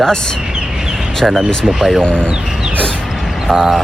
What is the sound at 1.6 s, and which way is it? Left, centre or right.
Mantra, centre.